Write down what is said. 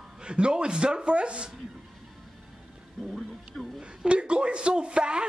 No, it's done for us? They're going so fast.